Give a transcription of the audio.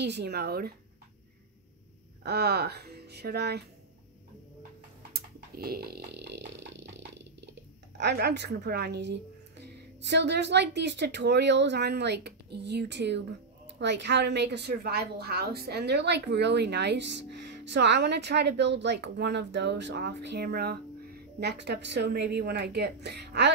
Easy mode. Should I? I'm just gonna put it on easy. So there's like these tutorials on like YouTube, like how to make a survival house, and they're like really nice. So I want to try to build like one of those off camera next episode, maybe when I get.